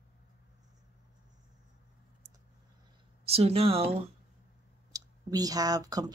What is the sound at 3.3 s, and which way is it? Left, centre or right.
Speech, right.